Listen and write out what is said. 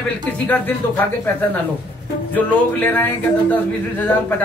किसी का दिल दुखा के पैसा ना लो। जो लोग ले रहे हैं कि 10-10, 20-20 हजार, 50।